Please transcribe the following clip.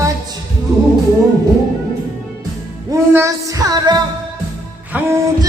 내 사랑.